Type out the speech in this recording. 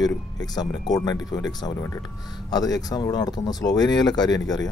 ഒരു എക്സാമിന്, കോഡ് 95-ന്റെ എക്സാമിന് വേണ്ടിയിട്ട്. അത് എക്സാം ഇവിടെ നടത്തുന്ന സ്ലൊവേനിയയിലെ കാര്യം എനിക്കറിയാം.